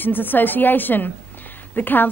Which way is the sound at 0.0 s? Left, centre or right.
Left.